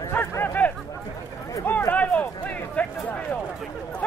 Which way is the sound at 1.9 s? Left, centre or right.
Left.